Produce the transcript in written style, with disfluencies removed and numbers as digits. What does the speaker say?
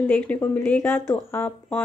देखने को मिलेगा। तो आप।